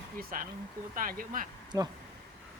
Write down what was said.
อีสานคูโบต้าเยอะมาก เนาะ